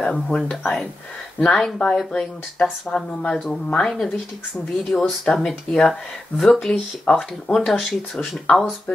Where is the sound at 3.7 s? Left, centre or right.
Centre.